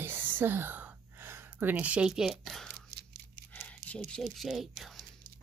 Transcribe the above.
So we're going to shake it. Shake, shake, shake.